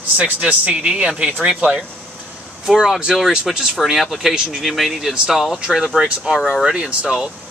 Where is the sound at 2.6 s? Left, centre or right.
Centre.